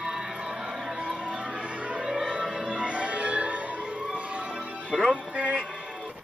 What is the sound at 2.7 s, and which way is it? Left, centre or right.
Music, right.